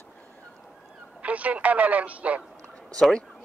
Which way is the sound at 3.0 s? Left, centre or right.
Centre.